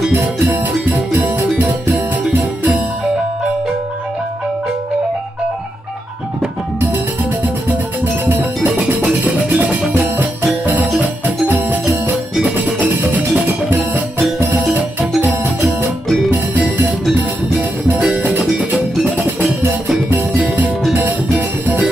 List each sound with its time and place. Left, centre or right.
0.1 s music: right
7.4 s music: right
13.1 s music: right
14.7 s music: right
17.6 s music: right
19.1 s music: right
20.9 s music: right